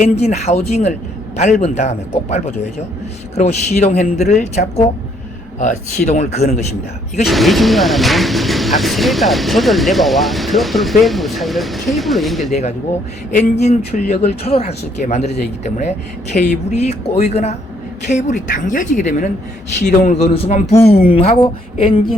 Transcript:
엔진 하우징을 밟은 다음에 꼭 밟아줘야죠. 그리고 시동 핸들을 잡고 시동을 거는 것입니다. 이것이 왜 중요하냐면 악셀레타 조절 레버와 트로틀 밸브 사이를 케이블로 연결돼 가지고 엔진 출력을 조절할 수 있게 만들어져 있기 때문에 케이블이 꼬이거나 케이블이 당겨지게 되면은 시동을 거는 순간 붕 하고 엔진